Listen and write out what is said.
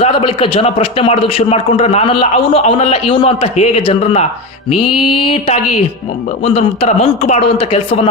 ಅದಾದ ಬಳಿಕ ಜನ ಪ್ರಶ್ನೆ ಮಾಡೋದಕ್ಕೆ ಶುರು ಮಾಡ್ಕೊಂಡ್ರೆ ನಾನಲ್ಲ ಅವನು, ಅವನಲ್ಲ ಇವನು ಅಂತ ಹೇಗೆ ಜನರನ್ನ ನೀಟಾಗಿ ಒಂದು ಥರ ಮಂಕು ಮಾಡುವಂಥ ಕೆಲಸವನ್ನ.